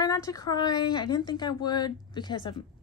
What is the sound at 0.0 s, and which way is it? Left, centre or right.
Speech, centre.